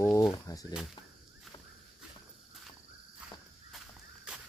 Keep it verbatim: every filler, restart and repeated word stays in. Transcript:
Oh, hasilnya.